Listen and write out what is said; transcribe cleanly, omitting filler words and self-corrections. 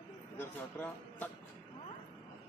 इधर से 18 तक।